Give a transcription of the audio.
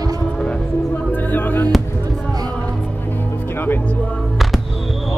これ全然わかんない。吹きのベンチ。